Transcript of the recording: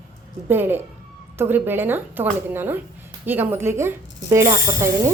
ಬೇಳೆ, ತೊಗರಿ ಬೇಳೆನ ತೊಗೊಂಡಿದ್ದೀನಿ ನಾನು. ಈಗ ಮೊದಲಿಗೆ ಬೇಳೆ ಹಾಕ್ಕೊತಾ ಇದ್ದೀನಿ.